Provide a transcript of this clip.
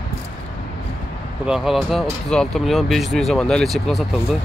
Xudo xohlasa 36 million 500 ming so'm наличие pul sotildi.